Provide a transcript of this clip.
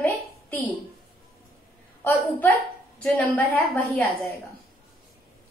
में 3 और ऊपर जो नंबर है वही आ जाएगा।